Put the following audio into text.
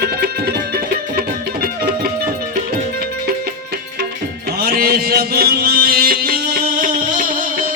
અરે સબના.